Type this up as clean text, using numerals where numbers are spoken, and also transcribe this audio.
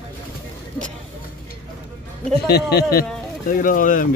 Look at all them, man. Look at all them.